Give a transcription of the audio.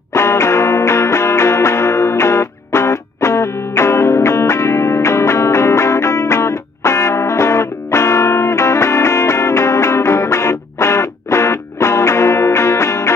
(no speech)